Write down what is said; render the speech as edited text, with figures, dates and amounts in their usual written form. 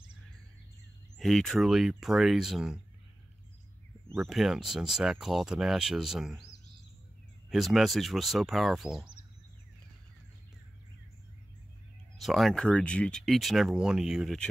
He truly prays and repents in sackcloth and ashes, and his message was so powerful. So I encourage each and every one of you to check.